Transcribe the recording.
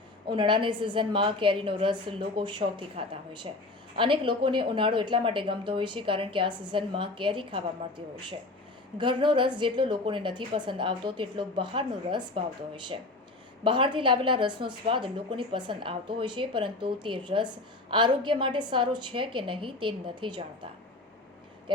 ઉનાળાની સિઝનમાં કેરીનો રસ લોકો શોખથી ખાતા હોય છે. અનેક લોકોને ઉનાળો એટલા માટે ગમતો હોય છે, કારણ કે આ સિઝનમાં કેરી ખાવા મળતી હોય છે. ઘરનો રસ જેટલો લોકોને નથી પસંદ આવતો, તેટલો બહારનો રસ ભાવતો હોય છે. બહારથી લાવેલા રસનો સ્વાદ લોકોને પસંદ આવતો હોય છે, પરંતુ તે રસ આરોગ્ય માટે સારો છે કે નહીં તે નથી જાણતા.